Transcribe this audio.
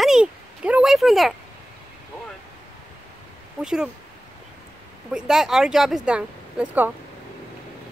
Honey, get away from there. Go on. We should have. Our job is done. Let's go.